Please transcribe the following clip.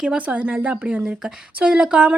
ஓகேவா? ஸோ அதனால தான் அப்படி வந்திருக்கு. ஸோ இதில் காமன்.